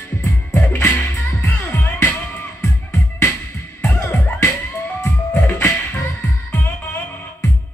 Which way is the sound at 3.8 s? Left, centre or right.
Left.